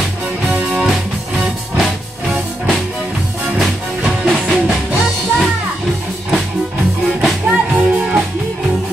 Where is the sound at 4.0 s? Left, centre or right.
Centre.